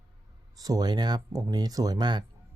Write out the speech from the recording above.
สวยนะครับ องค์นี้สวยมาก